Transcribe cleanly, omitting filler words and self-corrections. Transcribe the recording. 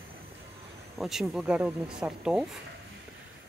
Очень благородных сортов.